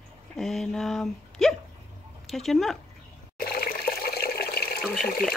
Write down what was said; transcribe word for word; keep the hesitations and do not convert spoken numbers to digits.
And um, yeah, catch you in a minute. I wish I could get